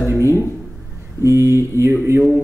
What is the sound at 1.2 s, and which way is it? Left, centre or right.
Speech, right.